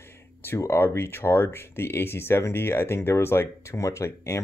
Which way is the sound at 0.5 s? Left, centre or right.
Left.